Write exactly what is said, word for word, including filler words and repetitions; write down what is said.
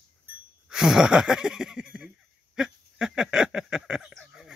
Vai.